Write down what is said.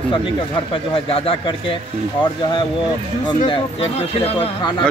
सभी के घर पर जो है जा जा करके और जो है वो एक दूसरे को खाना।